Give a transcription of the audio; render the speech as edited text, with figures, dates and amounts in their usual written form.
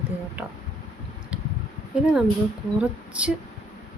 കേട്ടോ. ഇനി നമുക്ക് കുറച്ച്.